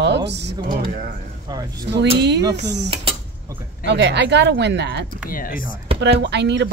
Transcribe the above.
Clubs? Either one. Oh, yeah. All right. Just Please? Nothing. Okay. Okay, I gotta win that. Yes. 8 high. But I need a